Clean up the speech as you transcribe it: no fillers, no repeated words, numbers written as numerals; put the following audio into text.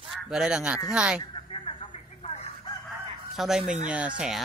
Và đây là ngả thứ hai. Sau đây mình sẽ.